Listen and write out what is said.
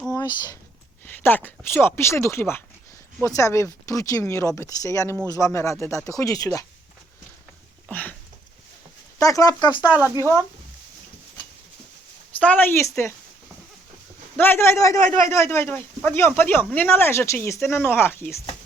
Ось. Так, все, пішли до хліва. Бо це ви противні робитеся, я не можу з вами ради дати. Ходіть сюди. Так, лапка встала бігом. Встала їсти. Давай, давай, давай, давай, давай, давай, давай, давай. Подъём, подъём. Не належачи їсти, на ногах їсти.